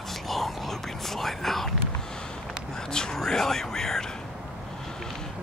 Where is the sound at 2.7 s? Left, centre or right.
Centre.